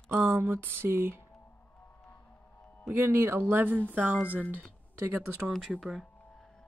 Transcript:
Let's see. We're gonna need 11,000 to get the Stormtrooper.